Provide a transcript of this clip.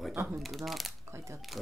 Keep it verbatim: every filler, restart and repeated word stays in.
あ、本当だ。書いてあった。